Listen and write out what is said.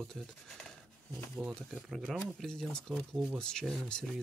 Вот была такая программа президентского клуба с чайным сервизом.